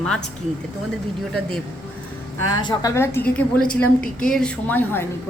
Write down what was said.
মাছ কিনতে, তোমাদের ভিডিওটা দেব। সকালবেলা টিকেকে বলেছিলাম, টিকের সময় হয়নি।